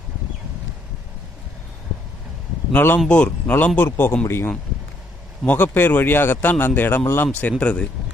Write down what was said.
நொளம்பூர் போக முடியும். முகப்பேர் வழியாகத்தான் அந்த இடமெல்லாம் சென்றது.